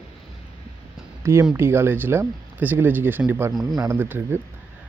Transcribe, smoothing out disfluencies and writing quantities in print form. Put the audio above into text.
BMT காலேஜில் physical education டிபார்ட்மெண்ட்டில் நடந்துகிட்ருக்கு.